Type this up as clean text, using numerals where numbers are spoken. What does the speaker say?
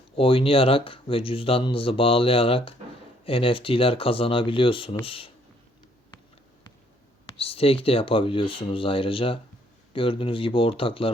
Oynayarak ve cüzdanınızı bağlayarak NFT'ler kazanabiliyorsunuz. Stake de yapabiliyorsunuz ayrıca. Gördüğünüz gibi ortaklar.